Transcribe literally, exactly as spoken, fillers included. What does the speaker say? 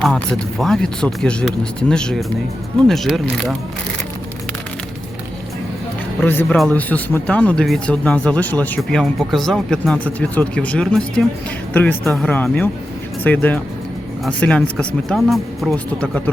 А, це два відсотки жирності, не жирний. Ну, не жирний, да. Розібрали всю сметану, дивіться, одна залишилась, щоб я вам показав. п'ятнадцять відсотків жирності, триста грамів. Це йде селянська сметана, просто така.